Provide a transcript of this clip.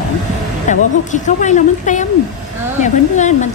แต่ว่าพอคลิกเข้าไปแล้วมันเต็ม เนี่ยเพื่อนๆมัน